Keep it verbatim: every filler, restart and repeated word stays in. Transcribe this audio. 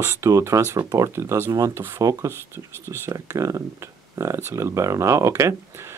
To transfer port, it doesn't want to focus. Just a second. Uh, it's a little better now. Okay.